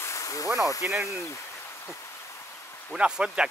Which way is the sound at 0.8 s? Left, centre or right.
Right.